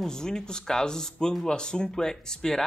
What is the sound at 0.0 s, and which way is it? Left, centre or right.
Speech, centre.